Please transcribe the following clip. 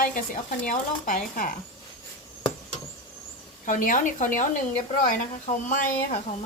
ก็สิเอาข้าวเหนียวลงไปค่ะ ข้าวเหนียวนี่ข้าวเหนียวนึ่งเรียบร้อยนะคะ ข้าวใหม่ค่ะ ข้าวใหม่